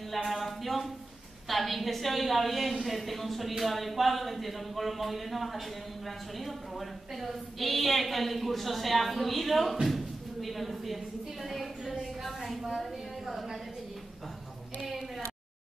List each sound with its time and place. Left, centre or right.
0.1 s a sound: centre
1.5 s a woman's voice: centre
14.8 s speech: centre